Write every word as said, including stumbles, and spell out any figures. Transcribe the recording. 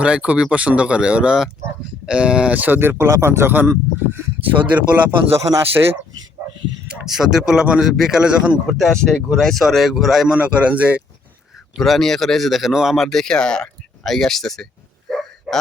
ঘোড়ায় খুবই পছন্দ করে ওরা। সৌদির পোলাপান যখন সৌদির পোলাপান যখন আসে, সৌদির পোলাপান বিকালে যখন ঘুরতে আসে, ঘোড়ায় চড়ে, ঘোড়ায় মনে করেন যে ঘোড়া নিয়ে করে। যে দেখেন, ও আমার দেখে আইগে আসতেছে।